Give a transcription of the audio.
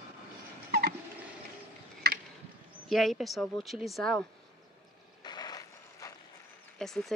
E aí, pessoal, vou utilizar, ó, essa